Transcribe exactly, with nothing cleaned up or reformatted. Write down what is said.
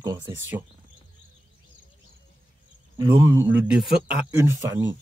Concession. L'homme, le défunt a une famille.